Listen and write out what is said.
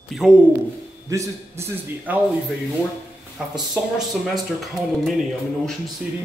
Behold, this is the elevator at the summer semester condominium in Ocean City,